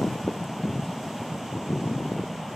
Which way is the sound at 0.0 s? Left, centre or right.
Centre.